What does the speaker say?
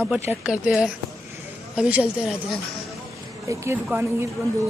पर चेक करते हैं, अभी चलते रहते हैं। एक ये दुकान है, ये बंद हो।